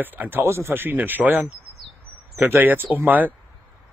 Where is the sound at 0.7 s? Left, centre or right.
Right.